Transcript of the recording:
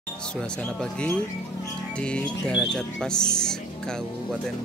Suasana pagi di Darajat Pas, Kabupaten